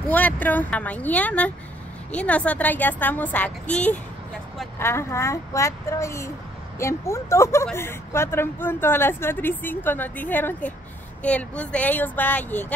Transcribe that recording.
4 de la mañana y nosotras ya estamos aquí. Las 4. Ajá, 4 y en punto. 4 en punto, a las 4:05 nos dijeron que el bus de ellos va a llegar.